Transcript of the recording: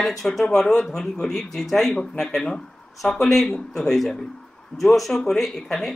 ছোট বড় ধনী গরিব যে যাই হোক না কেন সকলেই মুক্ত হয়ে যাবে। জোশও করে এখানে।